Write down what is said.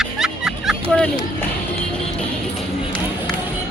করে নি।